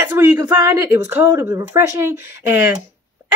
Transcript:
That's where you can find it. It was cold, it was refreshing, and